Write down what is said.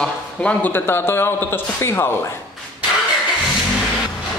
Lankutetaan toi auto tosta pihalle.